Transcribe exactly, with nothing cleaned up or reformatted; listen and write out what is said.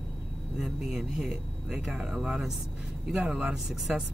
Them being hit. They got a lot of, you got a lot of success.